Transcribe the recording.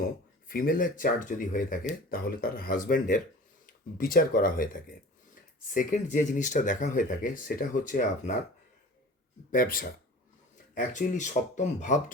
ফিমেলের chart যদি হয়ে থাকে তাহলে তার হাজব্যান্ডের বিচার করা হয়ে থাকে। সেকেন্ড যে জিনিসটা দেখা হয়ে থাকে সেটা হচ্ছে আপনার ব্যবসা। অ্যাকচুয়ালি সপ্তম ভাব।